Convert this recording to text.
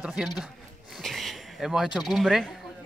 400. Hemos hecho cumbre.